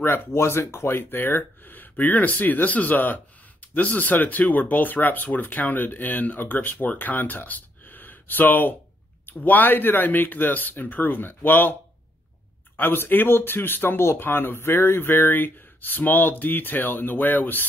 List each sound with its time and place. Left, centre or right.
0.0 s speech: left
12.7 s speech: left